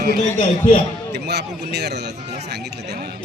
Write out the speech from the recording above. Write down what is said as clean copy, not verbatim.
पुन्हा एकदा ऐकूया. ते मग आपण गुन्हेगार आहोत असं तुम्हाला सांगितलं तेव्हा.